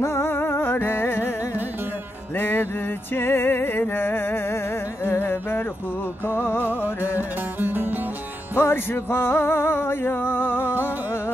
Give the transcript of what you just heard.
Nare le diçere berxukare karşı kaya.